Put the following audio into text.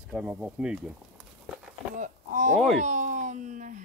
Skrämma bort myggen. Oj!